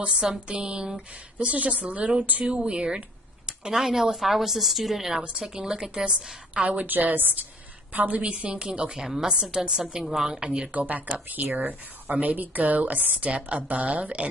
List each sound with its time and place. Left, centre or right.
0.1 s a sound: centre
1.4 s a woman's voice: right
2.4 s a sound: right
3.4 s speech: centre
5.5 s speech: centre
6.5 s a woman's voice: right
6.9 s a woman's voice: right
7.9 s a woman's voice: right
8.3 s a sound: right
9.0 s speech: centre
10.4 s a sound: right
10.7 s a woman's voice: right